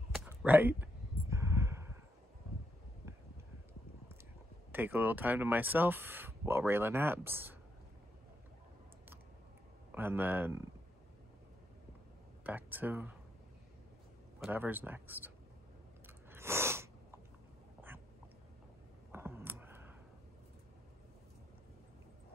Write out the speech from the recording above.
Right? Take a little time to myself while Rayla naps. And then back to whatever's next.